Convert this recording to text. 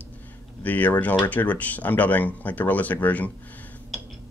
The original Richard, which I'm dubbing like the realistic version.